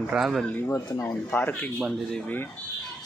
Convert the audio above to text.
Travel. ಇವತ್ತು ನಾವು ಒಂದು ಪಾರ್ಕಿಗೆ ಬಂದಿದ್ದೀವಿ.